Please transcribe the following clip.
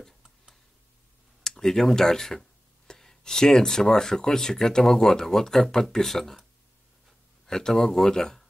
Идем дальше. Сеянцы ваших отсек этого года. Вот как подписано. Этого года.